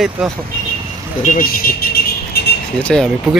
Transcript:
त धेरै पछि यो चाहिँ हामी पुग्यो।